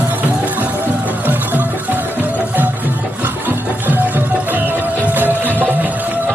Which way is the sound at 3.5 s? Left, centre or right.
Right.